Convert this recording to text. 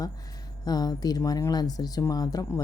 തീരുമാനങ്ങളനുസരിച്ച് മാത്രം.